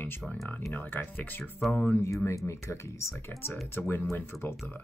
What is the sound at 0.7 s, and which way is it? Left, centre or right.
Speech, left.